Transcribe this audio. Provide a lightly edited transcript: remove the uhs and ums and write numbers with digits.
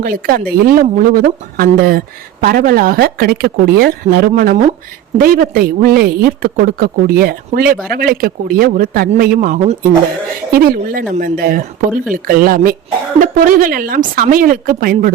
உங்களுக்கு அந்த இல்லம் முழுவதும் அந்த பரவலாக கிடைக்கக்கூடிய நறுமணமும் தெய்வத்தை உள்ளே ஈர்த்து கொடுக்கக்கூடிய, உள்ளே வரவழைக்கக்கூடிய ஒரு தன்மையும் ஆகும். இதில் உள்ள நம்ம இந்த பொருள்களுக்கு எல்லாமே. இந்த பொருள்கள் எல்லாம் சமையலுக்கு பயன்படுத்தும்.